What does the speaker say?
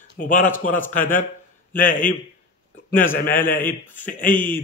مباراة كرة قدم، لاعب تنازع مع لاعب في أي.